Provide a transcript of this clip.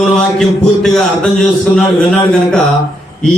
వాక్యం పూర్తిగా అర్థం చేసుకున్నాడు, విన్నాడు కనుక ఈ